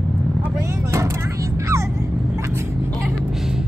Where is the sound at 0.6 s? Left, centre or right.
Right.